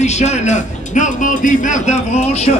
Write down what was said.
Michel, Normandie, maire d'Avranches.